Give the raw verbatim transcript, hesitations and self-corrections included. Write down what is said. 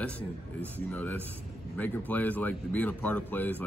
It's, you know, that's making plays like being a part of plays like.